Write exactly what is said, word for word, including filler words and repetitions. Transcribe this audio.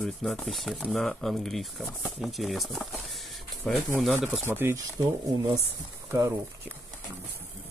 Надписи на английском. Интересно. Поэтому надо посмотреть, что у нас в коробке.